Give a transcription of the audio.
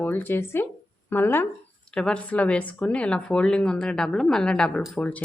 Fold చేసి మళ్ళీ రివర్స్లో వేసుకుని ఇలా ఫోల్డింగ్ ఉంది డబుల్, మళ్ళీ డబుల్ ఫోల్డ్.